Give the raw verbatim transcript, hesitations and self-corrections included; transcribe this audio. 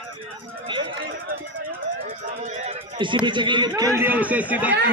इसी बीच अगली गेंद खेल दिया उसे सीधा।